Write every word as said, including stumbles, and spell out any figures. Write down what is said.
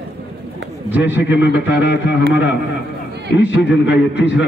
जैसे कि मैं बता रहा था, हमारा इस सीजन का ये तीसरा।